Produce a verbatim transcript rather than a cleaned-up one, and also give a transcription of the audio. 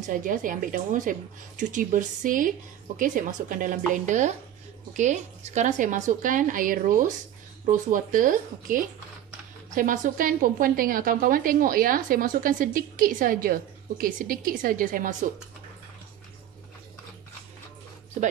Saja saya ambil daun, saya cuci bersih. Okey, saya masukkan dalam blender. Okey, sekarang saya masukkan air rose, rose water. Okey. Saya masukkan, perempuan tengok, kawan-kawan tengok ya, saya masukkan sedikit saja. Okey, sedikit saja saya masuk. Sebab